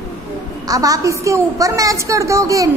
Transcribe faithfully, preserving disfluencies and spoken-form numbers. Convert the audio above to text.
अब आप इसके ऊपर मैच कर दोगे।